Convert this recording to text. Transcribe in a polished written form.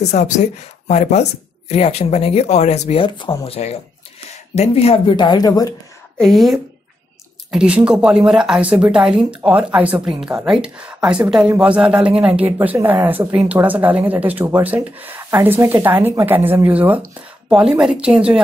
हिसाब से हमारे पास रिएक्शन बनेगी और SBR form हो जाएगा। Then we have butyl rubber. ये एडिशन कोपॉलीमर है आइसोब्यूटाइलिन और आइसोप्रीन का, राइट। आइसोब्यूटाइलिन बहुत ज़्यादा डालेंगे 98% एंड आइसोप्रीन थोड़ा सा डालेंगे that is 2%। And इसमें cationic mechanism use हुआ। पॉलीमेरिक चेन जो।